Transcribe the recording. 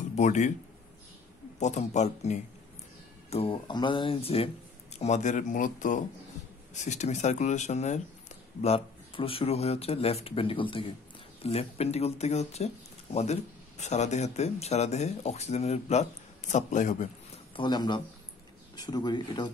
বডির প্রথম পার্ট নিয়ে। তো আমরা জানি যে আমাদের মূলত সিস্টেমিক সার্কুলেশনের ব্লাড ফ্লো শুরু হয়ে হচ্ছে লেফট ভেন্ট্রিকল থেকে। লেফট ভেন্ট্রিকল থেকে হচ্ছে আমাদের সারা দেহে অক্সিজেনের ব্লাড সাপ্লাই হবে। তাহলে আমরা শুরু করি। এটা।